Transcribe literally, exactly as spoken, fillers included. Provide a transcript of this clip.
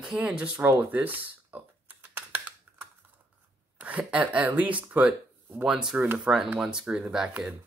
Can just roll with this. At, at least put one screw in the front and one screw in the back end.